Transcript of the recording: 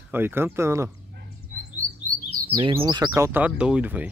Aí, cantando, ó. Meu irmão, o chacal tá doido, velho.